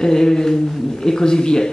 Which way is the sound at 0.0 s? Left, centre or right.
Centre.